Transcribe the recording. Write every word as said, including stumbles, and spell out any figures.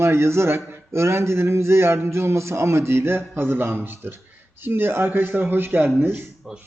Yazarak öğrencilerimize yardımcı olması amacıyla hazırlanmıştır. Şimdi arkadaşlar, hoş geldiniz. Hoş.